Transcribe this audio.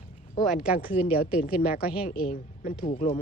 โอ้ อันกลางคืนเดี๋ยวตื่นขึ้นมาก็แห้งเอง มันถูกลม